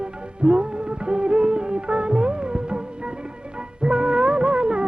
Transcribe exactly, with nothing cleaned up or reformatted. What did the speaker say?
মুখের পানে। মানা।